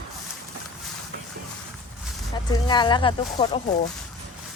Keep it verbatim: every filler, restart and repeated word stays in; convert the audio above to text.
มาถึงงานแล้วค่ะทุกคน โอ้โห